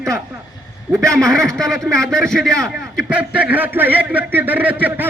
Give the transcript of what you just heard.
उभ्या महाराष्ट्राला तुम्ही आदर्श द्या की प्रत्येक घरातला एक व्यक्ती दररोजचे 5.